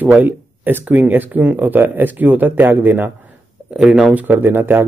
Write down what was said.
While eschewing, eschewing होता है, askew होता है त्याग देना, रिनाउंस कर देना, त्याग।